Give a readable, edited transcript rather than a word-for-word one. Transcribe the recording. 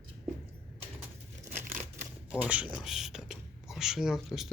Поршень ось де тут поршеньок, ось.